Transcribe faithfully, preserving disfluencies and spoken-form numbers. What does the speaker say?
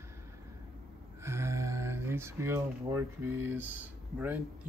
And it will work with brand